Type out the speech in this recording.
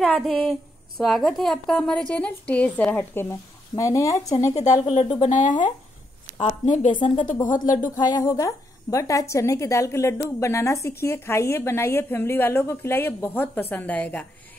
राधे, स्वागत है आपका हमारे चैनल टेस्ट जरा हटके में। मैंने आज चने के दाल का लड्डू बनाया है। आपने बेसन का तो बहुत लड्डू खाया होगा, बट आज चने की दाल के लड्डू बनाना सीखिए, खाइए, बनाइए, फैमिली वालों को खिलाइए, बहुत पसंद आएगा।